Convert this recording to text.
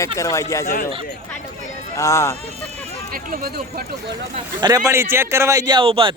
Check કરવા ગયા છે જો. હા. એટલું બધું ખોટું બોલવામાં. અરે પણ એ ચેક કરવા ગયા ઊભા.